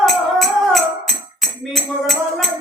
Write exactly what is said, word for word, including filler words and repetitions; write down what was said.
మీ మగవాళ్ళ.